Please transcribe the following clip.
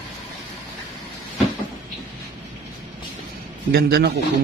Ganda na kuko.